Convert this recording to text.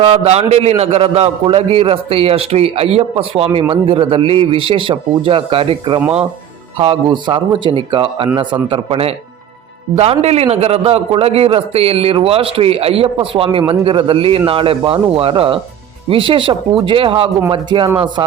ದಾಂಡೇಲಿ ನಗರದ ಕುಳಗಿ ರಸ್ತೆಯ ಶ್ರೀ ಅಯ್ಯಪ್ಪ ಸ್ವಾಮಿ ಮಂದಿರದಲ್ಲಿ ವಿಶೇಷ ಪೂಜಾ ಕಾರ್ಯಕ್ರಮ ಹಾಗೂ ಸಾರ್ವಜನಿಕ ಅನ್ನ ಸಂತರ್ಪಣೆ. ದಾಂಡೇಲಿ ನಗರದ ಕುಳಗಿ ರಸ್ತೆಯಲ್ಲಿರುವ ಶ್ರೀ ಅಯ್ಯಪ್ಪ ಸ್ವಾಮಿ ಮಂದಿರದಲ್ಲಿ ನಾಳೆ ಭಾನುವಾರ ವಿಶೇಷ ಪೂಜೆ ಹಾಗೂ ಮಧ್ಯಾಹ್ನ.